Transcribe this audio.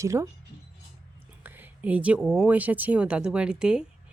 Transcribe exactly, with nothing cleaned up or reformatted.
এই যে ও এসেছে ও দাদু বাড়িতে।